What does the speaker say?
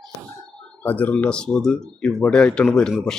ഹജറുൽ അസ്വദ് ഇവിടെ ആയിട്ടാണ് വരുന്നത്. പക്ഷേ.